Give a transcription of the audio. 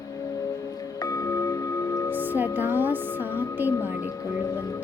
ಸದಾ ಸಾಥಿ ಮಾಡಿಕೊಳ್ಳುವಂಥ.